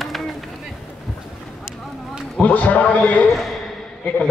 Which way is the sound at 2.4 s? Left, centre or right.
Left.